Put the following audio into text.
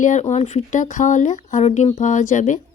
Layer 1 ফিটটা খাওয়ালে আরও ডিম পাওয়া যাবে।